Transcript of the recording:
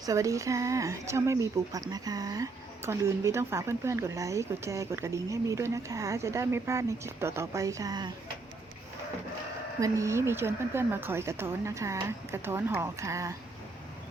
สวัสดีค่ะ ช่องไม่มีปลูกผักนะคะ ก่อนอื่นบีต้องฝากเพื่อนๆกดไลค์ กดแชร์ กดกระดิ่งให้บีด้วยนะคะ จะได้ไม่พลาดในคลิปต่อๆไปค่ะ วันนี้บีชวนเพื่อนๆมาขอยกระท้อนนะคะ กระท้อนห่อค่ะ